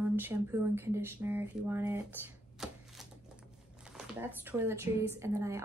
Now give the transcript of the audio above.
Shampoo and conditioner if you want it. So that's toiletries. And then I